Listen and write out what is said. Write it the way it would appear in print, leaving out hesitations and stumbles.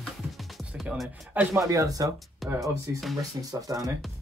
Stick it on there. As you might be able to tell, obviously some wrestling stuff down there.